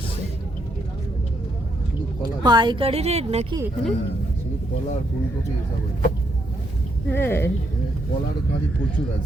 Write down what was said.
শুধু কলা। পাইকারি রেট নাকি এখানে? হ্যাঁ, শুধু কলা আর ফুলকপি এসব আছে। হ্যাঁ। কলার কাঁদি প্রচুর আছে।